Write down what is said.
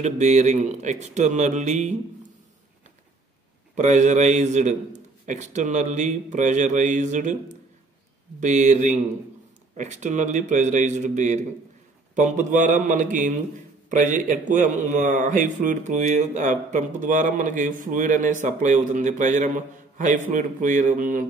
Bearing, externally pressurized bearing, externally pressurized bearing. Pump ద్వారా మనకి pressure ఎక్కువ high fluid pump ద్వారా మనకి ఫ్లూయిడ్ అనేది సప్లై అవుతుంది. Pressure high fluid.